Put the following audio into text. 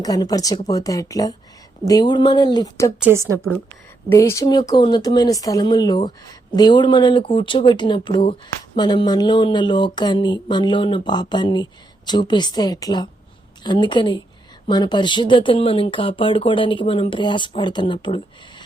కనపరచకపోతే ఎట్లా? దేవుడు మనల్ని లిఫ్టప్ చేసినప్పుడు, దేశం యొక్క ఉన్నతమైన స్థలముల్లో దేవుడు మనల్ని కూర్చోబెట్టినప్పుడు మనం మనలో ఉన్న లోకాన్ని, మనలో ఉన్న పాపాన్ని చూపిస్తే ఎట్లా? అందుకని మన పరిశుద్ధతను మనం కాపాడుకోవడానికి మనం ప్రయాసపడుతున్నప్పుడు.